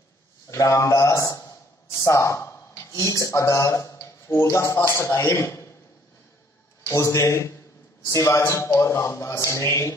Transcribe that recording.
Ramdas saw each other for the first time. उस दिन शिवाजी और रामदास ने।